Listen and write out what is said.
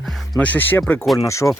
Ну, що ще прикольно, що